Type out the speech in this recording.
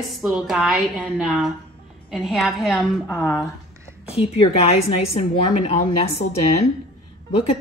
This little guy and have him keep your guys nice and warm and all nestled in. Look at